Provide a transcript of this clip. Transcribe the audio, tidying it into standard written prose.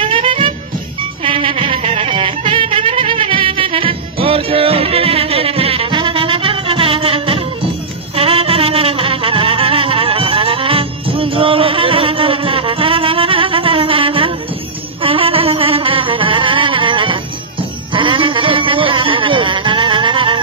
(no speech)